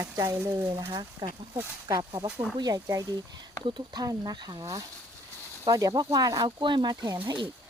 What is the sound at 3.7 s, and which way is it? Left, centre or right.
Speech, right.